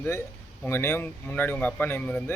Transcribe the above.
உங்கள் நேம் முன்னாடி உங்கள் அப்பா நேம் இருந்து.